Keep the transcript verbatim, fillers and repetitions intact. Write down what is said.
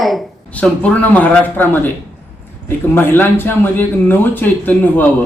संपूर्ण महाराष्ट्रामध्ये एक महिलांच्या मध्ये एक नवचैतन्य व्हावं.